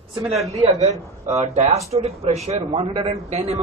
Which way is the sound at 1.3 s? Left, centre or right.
Right.